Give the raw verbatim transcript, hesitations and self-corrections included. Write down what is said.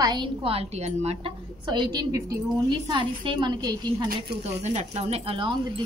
Fine quality అనమాట. So eighteen fifty only సారీసే మనకి eighteen hundred two thousand అట్లా ఉన్నాయి. Along with.